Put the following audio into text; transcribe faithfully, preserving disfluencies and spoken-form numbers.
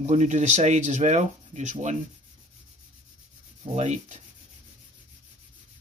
I'm going to do the sides as well, just one light.